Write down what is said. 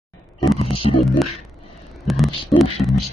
Herkese selamlar. Bugünkü siparişlerimiz.